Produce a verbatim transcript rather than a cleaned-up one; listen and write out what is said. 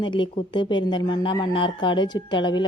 നെല്ലിക്കുത്ത്, പെരിന്തൽമണ്ണ, മണ്ണാർക്കാട് ചുറ്റളവിൽ.